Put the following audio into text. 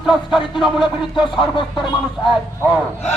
সন্ত্রাসকারী তৃণমূলের বিরুদ্ধে সর্বস্তরের মানুষ এক হও।